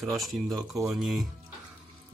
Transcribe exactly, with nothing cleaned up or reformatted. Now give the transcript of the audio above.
Roślin dookoła niej.